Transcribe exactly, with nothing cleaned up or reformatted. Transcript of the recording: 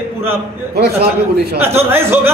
पूरा थोड़ा शार्ट में बोलिए, शार्ट। अथोराइज होगा।